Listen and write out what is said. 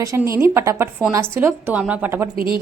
নিয়ে নিই, পাটাপাট ফোন আসছিলো, তো আমরা পাটাপাট বেরিয়ে।